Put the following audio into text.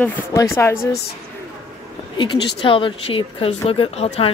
Of like sizes. You can just tell they're cheap because look at how tiny.